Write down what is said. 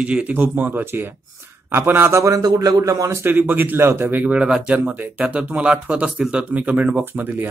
जी आहे ती खूप महत्वाची आहे. आपण आतापर्यंत कुठल्या कुठल्या मॉनेस्टरी बघितल्या होत्या वेगवेगळ्या राज्यांमध्ये, त्या तर तुम्हाला आठवत असतील तर तुम्ही कमेंट बॉक्समध्ये लिहा.